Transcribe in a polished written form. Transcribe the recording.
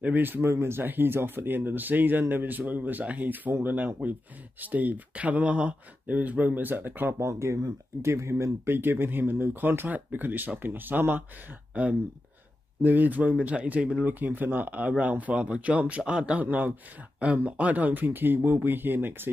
There is rumours that he's off at the end of the season. There is rumours that he's fallen out with Steve Cavanagh. There is rumours that the club won't give him and be giving him a new contract because it's up in the summer. There is rumours that he's even looking for around for other jobs. I don't know. I don't think he will be here next season.